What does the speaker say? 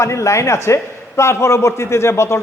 পানির লাইন আছে, তার পরবর্তীতে যে বোতল।